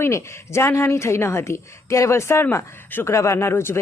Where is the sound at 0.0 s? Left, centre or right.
Left.